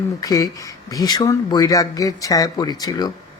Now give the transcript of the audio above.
মুখে ভীষণ বৈরাগ্যের ছায়া পড়েছিল।